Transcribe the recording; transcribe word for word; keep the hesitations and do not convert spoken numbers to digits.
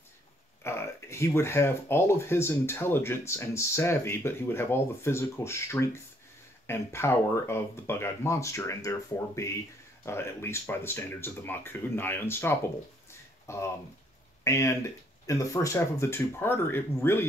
Uh, he would have all of his intelligence and savvy, but he would have all the physical strength and power of the bug-eyed monster, and therefore be, uh, at least by the standards of the Maku, nigh unstoppable. Um, and in the first half of the two-parter, it really